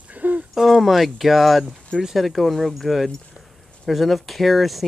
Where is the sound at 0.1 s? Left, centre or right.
Right.